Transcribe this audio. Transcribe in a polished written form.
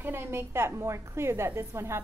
Can I make that more clear that this one happened?